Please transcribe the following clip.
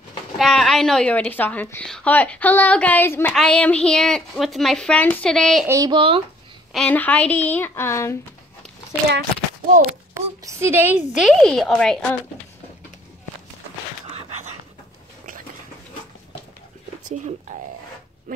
I know you already saw him. All right, hello guys. I am here with my friends today, Abel and Heidi. So yeah. Whoa, oopsie daisy. All right. My brother. Let's see him.